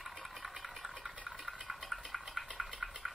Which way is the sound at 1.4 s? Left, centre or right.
Centre.